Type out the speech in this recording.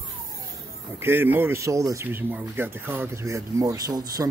Okay, the motor sold. That's the reason why we got the car, because we had the motor sold to somebody.